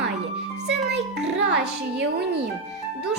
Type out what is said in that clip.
Все найкраще є у нім.